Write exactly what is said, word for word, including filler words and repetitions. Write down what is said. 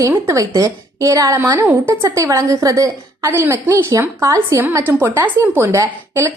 சேமித்து வைத்து ஏராளமான ஊட்டச்சத்தை வழங்குகிறது. அதில் மெக்னீசியம், கால்சியம் மற்றும் பொட்டாசியம் போன்ற.